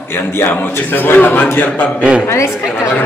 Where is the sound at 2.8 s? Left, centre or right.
Left.